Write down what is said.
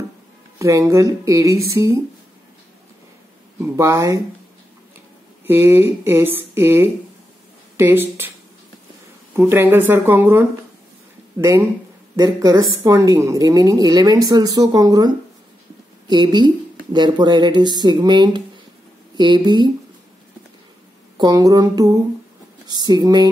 Triangle ADC by ASA test. Two triangles are congruent, then their corresponding remaining elements also congruent. AB, therefore I write a segment AB congruent to segment.